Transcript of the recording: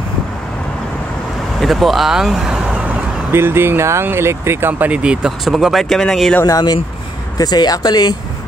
Ito po ang building ng electric company dito. So magbabayad kami ng ilaw namin. Kasi actually,